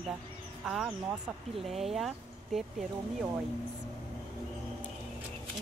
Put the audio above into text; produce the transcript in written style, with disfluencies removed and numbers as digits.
A nossa Pilea peperomioides.